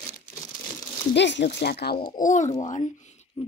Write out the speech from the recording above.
This looks like our old one.